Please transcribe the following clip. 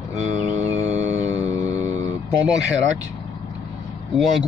Pendant le Hirak, où un